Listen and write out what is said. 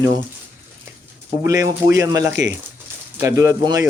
Problema po yan malaki. Katulad po ngayon,